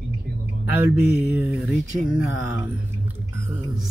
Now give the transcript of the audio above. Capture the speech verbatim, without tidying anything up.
I will be reaching um,